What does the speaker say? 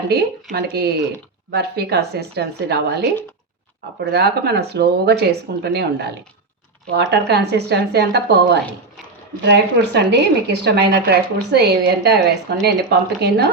అండి, మనకి బర్ఫీ కన్సిస్టెన్సీ రావాలి. అప్పుడు దాకా మనం స్లోగా చేసుకుంటూనే ఉండాలి. వాటర్ కన్సిస్టెన్సీ అంతా పోవాలి. డ్రై ఫ్రూట్స్ అండి, మీకు ఇష్టమైన డ్రై ఫ్రూట్స్ ఏవి అంటే అవి వేసుకోండి. నేను పంప్కిన్.